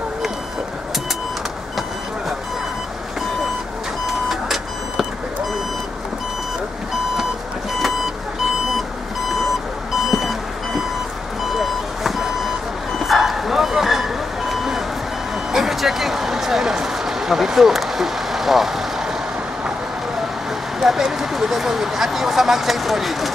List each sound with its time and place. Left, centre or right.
4.3 s printer: centre
8.5 s vehicle: centre
11.5 s vehicle: centre
15.5 s a sound: centre
20.8 s vehicle: centre